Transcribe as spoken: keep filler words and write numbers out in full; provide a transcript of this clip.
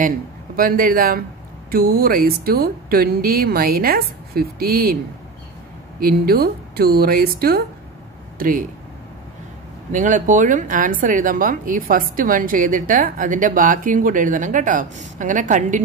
അപ്പോൾ എന്തെഴുതാം? Two raise to twenty minus fifteen into two raise to three. നിങ്ങളെപ്പോഴും answer എഴുതുമ്പം ഈ first one ചെയ്തിട്ട് അതിന്റെ ബാക്കിയും കൂടെ എഴുതണം കേട്ടോ. അങ്ങനെ കണ്ടിന്യൂ.